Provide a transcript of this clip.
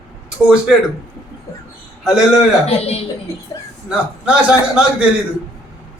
తోసాడు. హల్లెలూయా. హల్లెలూయా. నాకు తెలీదు.